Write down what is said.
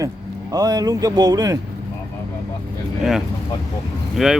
เอาให้ลุงจะโบกด้วยนี่ บ่ บ่ บ่ บ่ เนี่ย ต้องคอนผม เลย